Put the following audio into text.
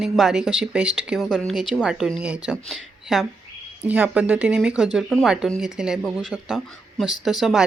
एक बारीक अशी पेस्ट किंवा करून घ्यायची, वाटून घ्यायचं. ह्या ह्या पद्धतीने मी खजूर पण वाटून घेतलेलं आहे. बघू शकता, मस्त असं बारीक.